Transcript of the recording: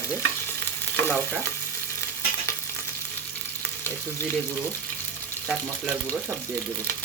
পোলাওটা। একটু জিরে গুঁড়ো, চাট মশলার গুঁড়ো সব দিয়ে দেবো।